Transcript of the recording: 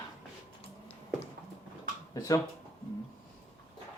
됐죠?